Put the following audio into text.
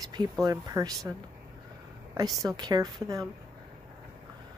People in person. I still care for them.